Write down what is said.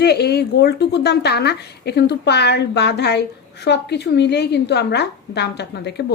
এই গোল্ডটুকুর দাম তা না, এ কিন্তু পার্ল বাধাই সব কিছু মিলেই কিন্তু আমরা দামটা আপনাদেরকে।